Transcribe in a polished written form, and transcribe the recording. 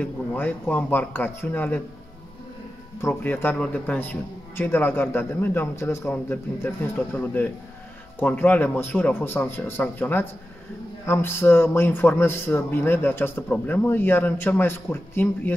Gunoaie cu ambarcațiuni ale proprietarilor de pensiuni. Cei de la Garda de Mediu am înțeles că au întreprins tot felul de controale, măsuri, au fost sancționați. Am să mă informez bine de această problemă, iar în cel mai scurt timp.